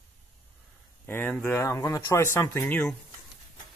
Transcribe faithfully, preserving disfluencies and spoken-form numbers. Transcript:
And uh, I'm gonna try something new.